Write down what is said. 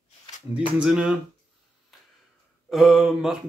In diesem Sinne, macht einen